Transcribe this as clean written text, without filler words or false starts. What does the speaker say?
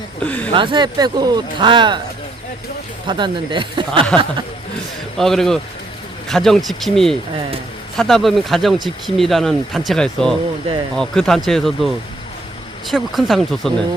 마사회 빼고 다 받았는데. 그리고 가정지킴이 네. 사다보면 가정지킴이라는 단체가 있어. 오, 네. 그 단체에서도 최고 큰 상 줬었네.